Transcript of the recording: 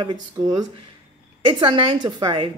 Private schools, it's a 9 to 5.